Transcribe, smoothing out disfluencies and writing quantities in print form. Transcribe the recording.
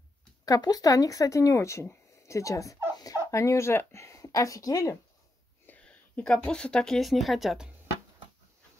Капуста они, кстати, не очень сейчас. Они уже офигели. И капусту так есть не хотят.